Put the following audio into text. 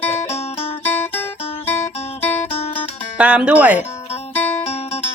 ตามด้วย